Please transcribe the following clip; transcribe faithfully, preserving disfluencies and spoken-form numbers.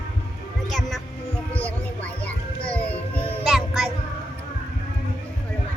แล้วแกมนะนกเลี้ยงไม่ไหวอ่ะก็เลยให้ แบ่งกัน คนละวัน